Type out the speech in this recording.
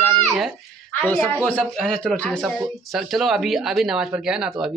नहीं है तो सबको सब, अच्छा चलो ठीक है, सबको सब चलो अभी अभी नमाज पढ़ के आए ना तो अभी।